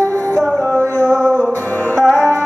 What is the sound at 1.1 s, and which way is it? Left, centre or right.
Music, centre.